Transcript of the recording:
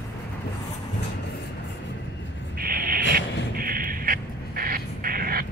(no speech)